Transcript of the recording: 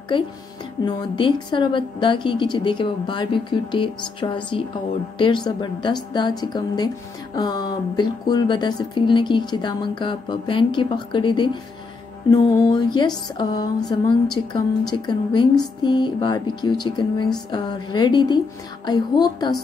کوي. نو دې سره به دا کیږي چې دې کې به barbecue taste راځي او ډېر زبردست دا چې کوم دی بالکل به داسې feel نه کیږي چې دا موږ په pan کې پخ کړی دی. نو yes، زمونږ چې کوم chicken wings دي، barbecue chicken wings ready دي. I hope تاسو.